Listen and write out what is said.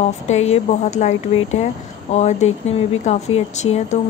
Soft है, ये बहुत लाइट वेट है और देखने में भी काफ़ी अच्छी है। तो।